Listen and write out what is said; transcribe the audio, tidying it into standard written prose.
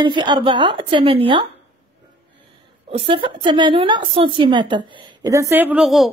في 4 8 0 80 سنتيمتر. إذا سيبلغ.